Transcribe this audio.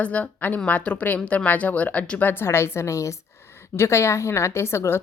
आणि मातृप्रेम तर माझ्यावर अजिबात झाडायचं नाही आहेस. जे काही आहे ना ते सगळं.